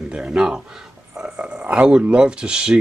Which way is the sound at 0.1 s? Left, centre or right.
Centre.